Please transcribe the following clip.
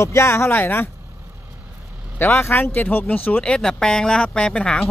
บหญ้าเท่าไหร่นะ แต่ว่าคัน 7610S น่ะแปลงแล้วครับแปลงเป็นหาง